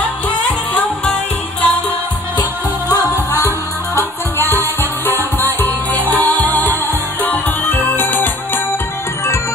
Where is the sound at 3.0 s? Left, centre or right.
Left.